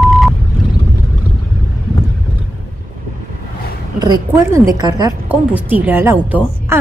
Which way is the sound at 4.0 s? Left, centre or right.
Centre.